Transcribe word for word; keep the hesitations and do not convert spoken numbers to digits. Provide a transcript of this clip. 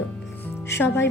সবাই।